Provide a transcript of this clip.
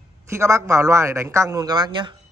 Khi các bác vào loa để đánh căng luôn các bác nhé.